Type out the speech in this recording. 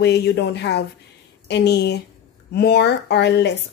Way you don't have any more or less.